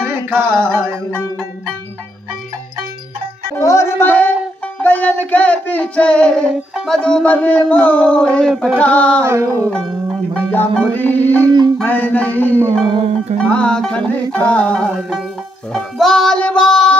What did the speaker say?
खायो। और मैं गयन के पीछे मधुबन मोहे पठायो, मैया मोरी मैं नहीं माखन खायो। ग्वाल।